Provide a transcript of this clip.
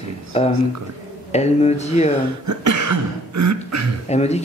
Elle me dit.